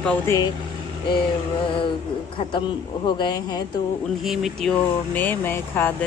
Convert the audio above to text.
पौधे ख़त्म हो गए हैं, तो उन्हीं मिट्टियों में मैं खाद।